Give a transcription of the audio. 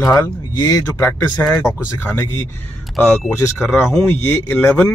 फिलहाल ये जो प्रैक्टिस है आपको सिखाने की कोशिश कर रहा हूँ, ये 11।